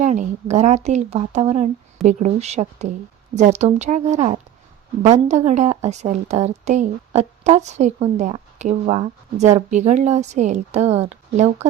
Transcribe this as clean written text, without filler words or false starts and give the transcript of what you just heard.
घरातील वातावरण बिघडू शकते. जर तुमच्या घरात बंद घड्याळ असेल तर ते आत्ताच फेकून द्या किंवा जर बिघडलं असेल तर लवकर.